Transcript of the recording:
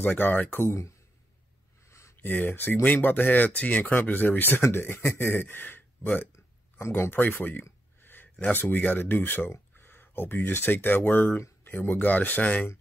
Like, all right, cool. Yeah, see, we ain't about to have tea and crumpets every Sunday, but I'm going to pray for you. And that's what we got to do. So hope you just take that word, hear what God is saying.